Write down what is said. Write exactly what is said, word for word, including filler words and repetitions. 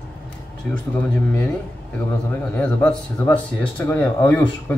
Czy już tu go będziemy mieli? Tego brązowego? Nie, zobaczcie, zobaczcie, jeszcze go nie ma. O, już.